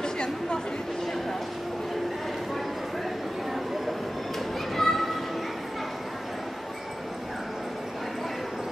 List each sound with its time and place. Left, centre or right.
0.0 s chatter: left
4.7 s children playing: centre